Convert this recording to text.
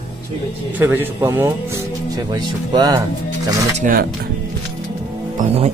6 baji sokbamo. 6 baji sokba. Ja·mano chinga. Bano.